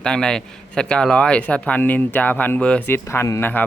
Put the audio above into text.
ตั้งใน Z900 Z 1000 Ninja 1000 Versys 1000นะครับ